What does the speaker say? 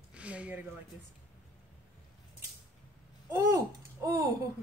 Now you gotta go like this. Oh! Oh!